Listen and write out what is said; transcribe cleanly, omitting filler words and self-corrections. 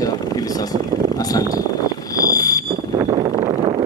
Hivi sasa. Asante.